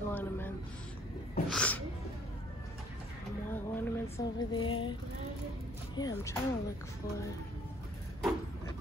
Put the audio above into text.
Ornaments. More ornaments over there. Yeah, I'm trying to look for.